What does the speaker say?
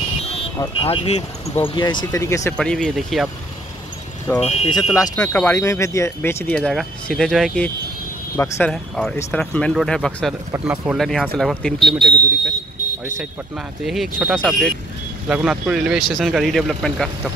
और आज भी बोगियाँ इसी तरीके से पड़ी हुई है, देखिए आप। तो इसे तो लास्ट में कबाड़ी में भी बेच दिया जाएगा। सीधे जो है कि बक्सर है और इस तरफ मेन रोड है बक्सर पटना 4 लाइन, यहाँ से लगभग 3 किलोमीटर की दूरी पे, और इस साइड पटना है। तो यही एक छोटा सा update Raghunathpur railway station का रीडेवलपमेंट का। तो।